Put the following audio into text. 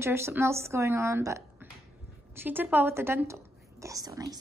Or something else is going on, but she did well with the dental. Yes, so nice.